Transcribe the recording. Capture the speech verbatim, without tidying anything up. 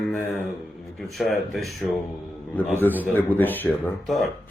Не виключає те, що у нас Не буде, не буде ще, да? Так.